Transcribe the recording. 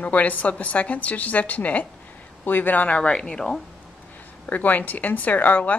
We're going to slip a second stitch as if to knit, we'll leave it on our right needle. We're going to insert our left